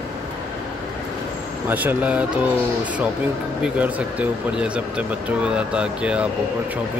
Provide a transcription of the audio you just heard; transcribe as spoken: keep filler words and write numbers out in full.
माशाल्लाह। तो शॉपिंग भी कर सकते हो ऊपर, जैसे अपने बच्चों के साथ आके आप ऊपर शॉपिंग।